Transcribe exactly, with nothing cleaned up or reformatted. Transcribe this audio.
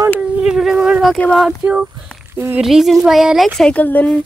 Today we're going to talk about few reasons why I like cycle. Then.